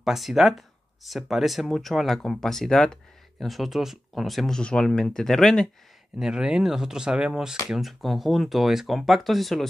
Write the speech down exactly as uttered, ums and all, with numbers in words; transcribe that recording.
Compacidad se parece mucho a la compacidad que nosotros conocemos usualmente de R N. En R N nosotros sabemos que un subconjunto es compacto si solo